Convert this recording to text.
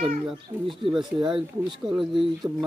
Police जे से oil, police कहलक जे ई तो।